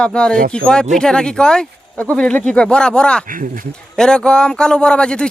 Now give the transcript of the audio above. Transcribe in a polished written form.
আপনার এই কি কয় পিঠে না কি কয় কপি কি কয় বড়া বড়া, এরকম কালো বড়া বাজি। তুই।